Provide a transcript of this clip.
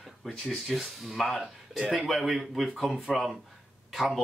Which is just mad to think where we've come from. Campbell.